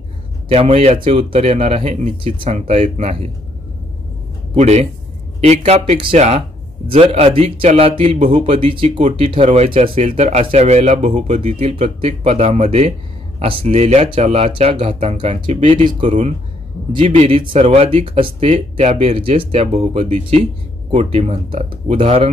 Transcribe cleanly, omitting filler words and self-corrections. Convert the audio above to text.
त्यामुळे याचे उत्तर येणार आहे निश्चित सांगता येत नाही. पुढे, एकापेक्षा जर अधिक चलातील बहुपदीची कोटी ठरवायची असेल तर अशा वेळेला बहुपदीतील प्रत्येक पदामध्ये असलेल्या चलाच्या घातांकांची बेरीज करून जी बेरीज सर्वाधिक असते त्या बेरजेस त्या बहुपदीची कोटी म्हणतात. उदाहरण.